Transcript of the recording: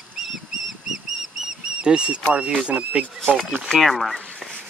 This is part of using a big bulky camera.